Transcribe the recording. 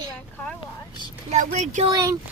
Our car wash. Now we're going.